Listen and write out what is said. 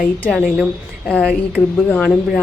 ലൈറ്റാണേലും ഈ ക്രിബ് കാണുമ്പോഴാണ്.